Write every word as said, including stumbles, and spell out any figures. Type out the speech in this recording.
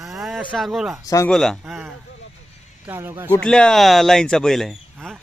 हा, सांगोला. सांगोला. हा, तालुका. कुठल्या लाईनचा बैल आहे? हा.